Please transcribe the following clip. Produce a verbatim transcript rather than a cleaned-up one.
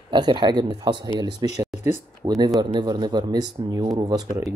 آخر حاجة بنفحصها هي ال special test، و never never never miss neurovascular.